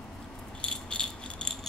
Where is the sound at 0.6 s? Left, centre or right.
Centre.